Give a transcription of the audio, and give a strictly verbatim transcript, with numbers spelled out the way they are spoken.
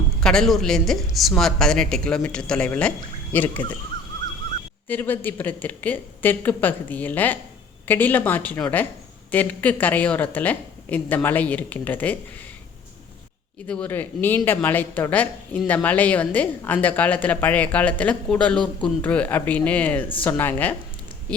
கடலூர்லேருந்து சுமார் பதினெட்டு கிலோமீட்டர் தொலைவில் இருக்குது. திருவந்திபுரத்திற்கு தெற்கு பகுதியில் கெடிலம் ஆற்றினோட தெற்கு கரையோரத்தில் இந்த மலை இருக்கின்றது. இது ஒரு நீண்ட மலைத்தொடர். இந்த மலையை வந்து அந்த காலத்தில், பழைய காலத்தில் கூடலூர் குன்று அப்படின்னு சொன்னாங்க.